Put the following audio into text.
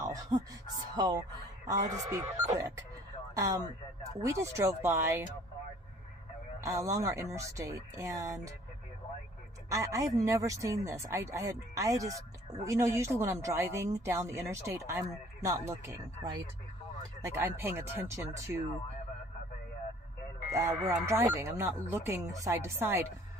So I'll just be quick. We just drove by along our interstate, and I've never seen this. I just, you know, usually when I'm driving down the interstate, I'm not looking, right? Like I'm paying attention to where I'm driving. I'm not looking side to side.